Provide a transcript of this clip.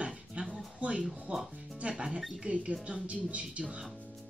然后和一和，再把它一个一个装进去就好。